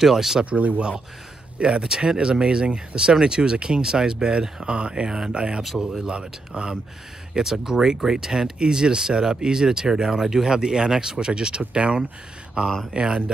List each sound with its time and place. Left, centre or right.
0.0 s speech: centre
0.5 s speech: right
1.6 s speech: centre
5.0 s speech: centre